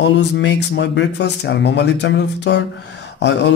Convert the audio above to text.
Always makes my breakfast، يعني ماما اللي بتعمل الفطار. I.